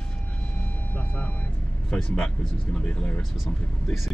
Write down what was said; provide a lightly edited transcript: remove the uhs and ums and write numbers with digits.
Flat out, mate. Facing backwards is going to be hilarious for some people. This